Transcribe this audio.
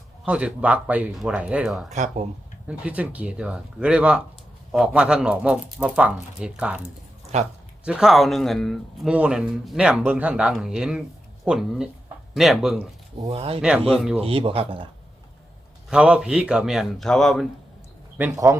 เฮาจะบักไปบ่ได้ได้ดอก ครับผม มันผิดสังเกตเด้อว่าก็เลยว่าออกมาทางนอกมาฟังเหตุการณ์ ครับ สักคราวหนึ่งอันหมู่นั่นแนมเบิ่งทางดังเห็นคนแนมเบิ่ง ว้าย แนมเบิ่งอยู่ ผีบ่ครับนั่นน่ะ ถ้าว่าผีก็แม่นถ้าว่ามันเป็นของ